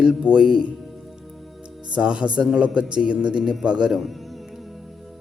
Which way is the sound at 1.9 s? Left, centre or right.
Centre.